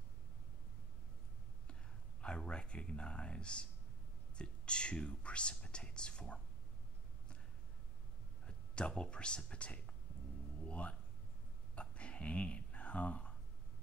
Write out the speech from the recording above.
I recognize that two precipitates form. A double precipitate. What a pain, huh?